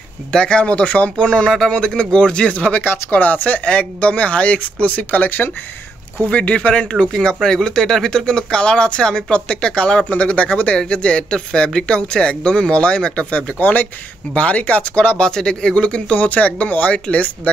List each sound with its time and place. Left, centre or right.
0.3 s speech: centre
6.2 s speech: left